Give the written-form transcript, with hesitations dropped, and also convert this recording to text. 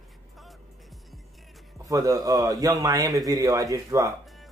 For the Yung Miami video I just dropped.